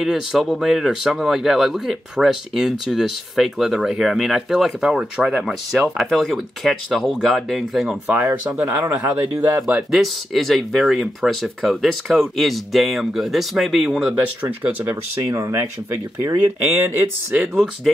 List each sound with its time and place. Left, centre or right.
0.0 s speech: centre
5.8 s speech: centre
8.1 s speech: right
9.8 s speech: centre
14.1 s speech: right
15.2 s speech: right
16.8 s speech: right
17.4 s speech: centre